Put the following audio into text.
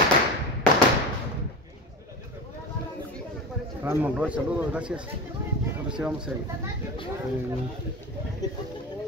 Fran Monroy, saludos, gracias. Nosotros llevamos el.